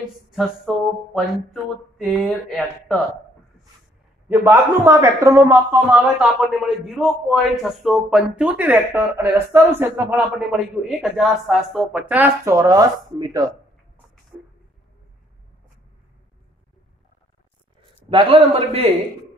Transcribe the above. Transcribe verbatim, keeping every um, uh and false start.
છસો પંચોતેર હેક્ટર. જે બાગનું માપ હેક્ટરમાં માપવામાં આવે તો આપણને મળે ઝીરો પોઈન્ટ છસો પંચોતેર હેક્ટર અને રસ્તાનું ક્ષેત્રફળ આપણને મળી ગયું એક હજાર સાતસો પચાસ ચોરસ મીટર. દાખલા નંબર બે.